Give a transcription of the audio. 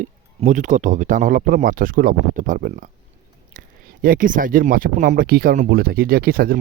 মজুত করতে হবে, তা না হলে আপনারা মাছ চাষ করে লাভবান হতে পারবেন না। একই সাইজের মাছের পোনা আমরা কী কারণে বলে থাকি যে একই সাইজের।